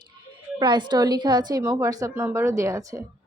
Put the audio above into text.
প্রাইসটাও লেখা আছে এবং হোয়াটসঅ্যাপ নাম্বারও দেওয়া আছে।